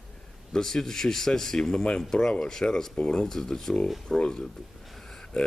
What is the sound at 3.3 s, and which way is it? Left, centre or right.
Speech, centre.